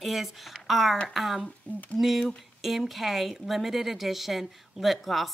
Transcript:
is our new MK limited edition lip gloss.